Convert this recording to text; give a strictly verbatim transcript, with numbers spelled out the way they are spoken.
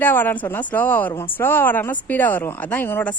வாடான்னு சொன்னால் ஸ்லோவாக வருவான், ஸ்லோவாக வாடான்னா ஸ்பீடாக வருவான். அதான் இவனோட.